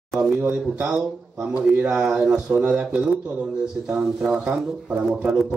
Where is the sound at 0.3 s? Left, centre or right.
Right.